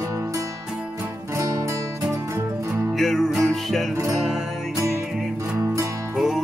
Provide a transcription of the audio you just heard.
Yerushalayim.